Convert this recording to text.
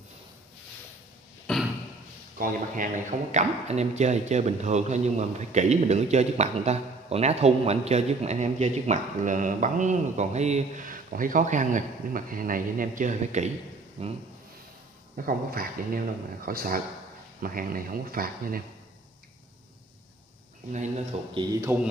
Còn về mặt hàng này không có cấm, anh em chơi thì chơi bình thường thôi, nhưng mà mình phải kỹ, mình đừng có chơi trước mặt người ta. Còn ná thun mà anh chơi trước mặt, anh em chơi trước mặt là bắn còn thấy khó khăn rồi. Nhưng mặt hàng này thì anh em chơi phải kỹ. Ừ. Nó không có phạt gì anh em đâu mà khỏi sợ. Mặt hàng này không có phạt nha anh em. Hôm nay nó thuộc chị thun.